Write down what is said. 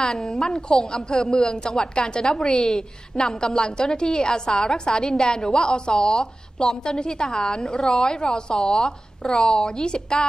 านมั่นคงอำเภอเมืองจังหวัดกาญจนบุรีนำกำลังเจ้าหน้าที่อาสารักษาดินแดนหรือว่าอส พร้อมเจ้าหน้าที่ทหารร้อยรสร29